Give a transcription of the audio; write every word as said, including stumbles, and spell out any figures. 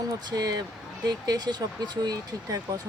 হচ্ছে দেখতে এসে সব কিছুই ঠিকঠাক পছন্দ।